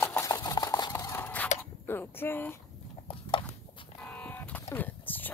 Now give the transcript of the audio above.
Okay. Let's